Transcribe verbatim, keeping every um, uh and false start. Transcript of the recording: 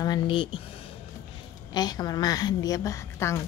Mandi. Eh, kamar mandi apa? Tangga.